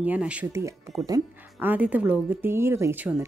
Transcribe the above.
ഞാൻ അശ്വതി അപ്പുക്കുട്ടൻ. ആദ്യത്തെ വ്ളോഗ് തീരെ റീച്ച് വന്നിട്ടില്ല.